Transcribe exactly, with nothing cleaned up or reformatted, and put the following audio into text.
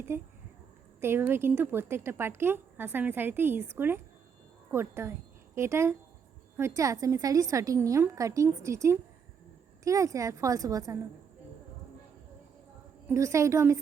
তো এইভাবে কিন্তু প্রত্যেকটা পার্টকে আসামি শাড়িতে ইউজ করে করতে হয়। এটা হচ্ছে আসামি শাড়ির সঠিক নিয়ম, কাটিং, স্টিচিং, ঠিক আছে, আর ফলস বসানো। দু সাইডেও আমি।